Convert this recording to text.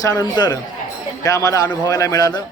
वर्षानंतर हे आम्हाला अनुभवायला मिळालं.